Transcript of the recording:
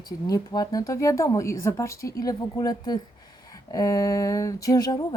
Niepłatne to wiadomo. I zobaczcie, ile w ogóle tych ciężarówek.